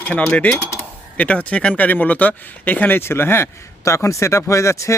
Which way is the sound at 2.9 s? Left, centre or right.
Left.